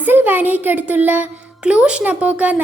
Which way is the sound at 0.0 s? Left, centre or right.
Right.